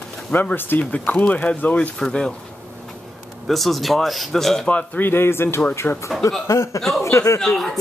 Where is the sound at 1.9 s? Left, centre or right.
Centre.